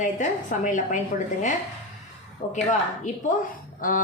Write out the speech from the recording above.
வெங்காயத்தை சமையலில் பயன்படுத்துங்க. ஓகேவா? இப்போது